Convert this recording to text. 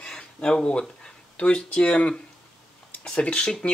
Вот. То есть совершить